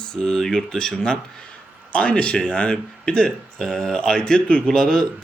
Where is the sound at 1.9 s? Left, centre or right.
Left.